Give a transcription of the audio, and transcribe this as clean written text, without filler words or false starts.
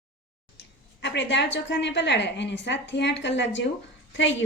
આપણે દાળ ચોખાને પલાળ્યા એને 7થી 8 કલાક જેવું થઈ ગયું.